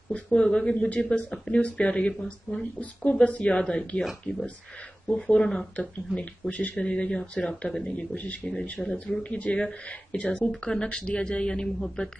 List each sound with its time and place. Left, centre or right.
0.1 s speech: centre
1.3 s speech: centre
5.2 s speech: centre
8.1 s speech: left
8.5 s speech: left
10.6 s speech: centre